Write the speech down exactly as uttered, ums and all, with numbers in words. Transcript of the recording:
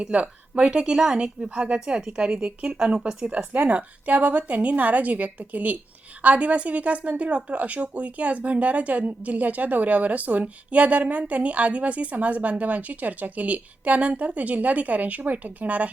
सांगितलं. बैठकीला अनेक विभागाचे अधिकारी देखील अनुपस्थित असल्यानं त्याबाबत त्यांनी नाराजी व्यक्त केली. आदिवासी विकास मंत्री डॉक्टर अशोक उईके आज भंडारा जिल्ह्याच्या दौऱ्यावर असून या दरम्यान त्यांनी आदिवासी समाज बांधवांशी चर्चा केली. त्यानंतर ते जिल्हाधिकाऱ्यांशी बैठक घेणार आहेत.